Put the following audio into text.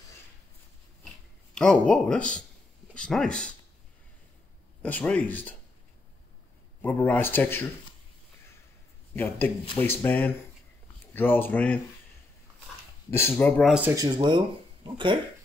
Oh, whoa, that's nice. That's raised. Rubberized texture. You got a thick waistband. Drawlz brand. This is rubberized texture as well. Okay.